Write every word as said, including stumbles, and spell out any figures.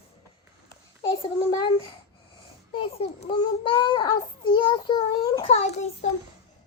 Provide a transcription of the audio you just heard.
Neyse bunu ben neyse bunu ben Aslı'ya söyleyeyim kardeşim.